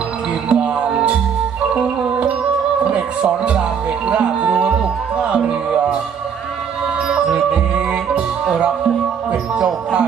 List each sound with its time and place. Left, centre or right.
0.5 s music: centre
2.8 s music: right
7.0 s music: centre